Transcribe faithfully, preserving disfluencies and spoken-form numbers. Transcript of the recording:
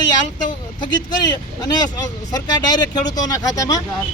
હાલ તો સ્થગિત કરી અને સરકાર ડાયરેક્ટ ખેડૂતોના ખાતામાં.